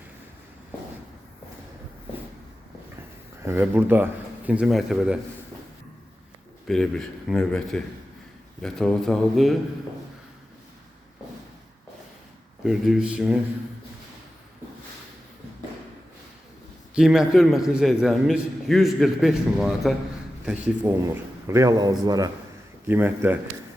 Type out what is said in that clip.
Və burada ikinci mərtəbədə belə bir növbəti yataq otağıdır. Gördüyünüz kimi qiyməti, hörmətli izləyicilərimiz, 145 min manata təklif olunur. Real alıcılara qiymətdə.